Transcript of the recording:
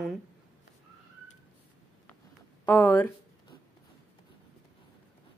और।